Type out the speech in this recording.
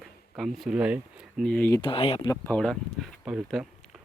काम सुरू आहे. आणि इथं आहे आपला फावडा, पाहू शकता.